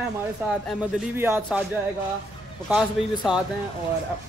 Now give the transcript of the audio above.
हमारे साथ अहमद अली भी आज साथ जाएगा, वकास भाई भी साथ हैं और।